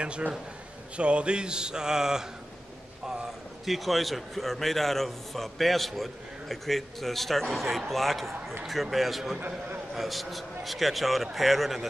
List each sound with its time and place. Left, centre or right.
0.9 s a man's voice: right; by 11.9 s centre